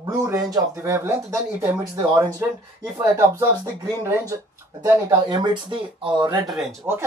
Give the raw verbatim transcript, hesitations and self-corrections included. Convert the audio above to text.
Blue range of the wavelength, then it emits the orange range. If it absorbs the green range, then it uh, emits the uh, red range. Okay.